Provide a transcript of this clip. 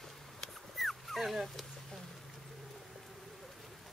I don't know if it's.